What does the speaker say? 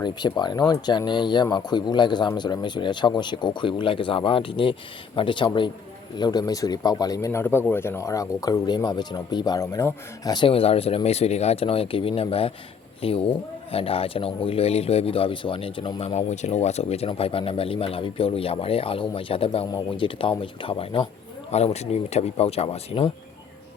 တွေဖြစ်ပါတယ်နော်။ကြံတဲ့ရက်မှာခွေဘူးလိုက်ကစားမယ်ဆိုတော့မိတ်ဆွေတွေ6ခွန်8ကိုခွေဘူးလိုက်ကစားပါ။ဒီနေ့မှာတစ်6 break လောက်တဲ့မိတ်ဆွေတွေပေါက်ပါလိမ့်မယ်နောက်တစ်ပတ်ကိုတော့ကျွန်တော်အဲ့ဒါကို group ထဲမှာပဲကျွန်တော်ပြီးပါတော့မယ်နော်အဲစိတ်ဝင်စားရဆိုတဲ့မိတ်ဆွေတွေကကျွန်တော်ရဲ့ KB number လေးကိုအဲဒါကျွန်တော်ငွေလွှဲလေးလွှဲပြီးသွားပြီဆိုတော့နော်ကျွန်တော်မှန်မဝင်ချင်လို့ပါဆိုပြီးကျွန်တော် Viber number လေးမှာလာပြီးပြောလို့ရပါတယ်အားလုံးမှာရာသက်ပန်မှာဝင်ကြေး1000ပဲယူထားပါတယ်နော်အားလုံးမထထထပ်ပြီးပေါက်ကြပါစေနော်။